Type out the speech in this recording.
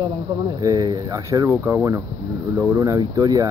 De la mejor manera. Ayer Boca, bueno, logró una victoria.